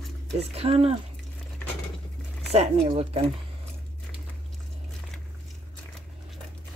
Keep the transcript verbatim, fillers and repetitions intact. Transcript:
It's kind of satiny looking.